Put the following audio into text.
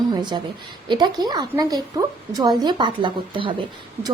হয়ে যাবে। এটাকে আপনাকে একটু জল দিয়ে পাতলা করতে হবে।